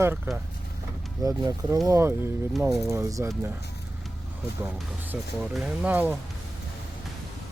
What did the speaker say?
Заднє крило і відновилася задня ходовка. Все по оригіналу.